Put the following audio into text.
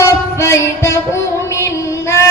وفيته منا.